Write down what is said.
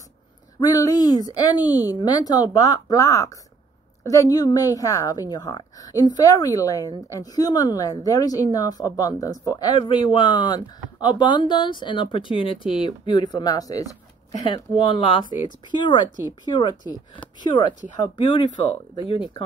Release any mental blocks that you may have in your heart. In fairyland and human land, there is enough abundance for everyone. Abundance and opportunity, beautiful message. And one last is purity, purity, purity. How beautiful the unicorn.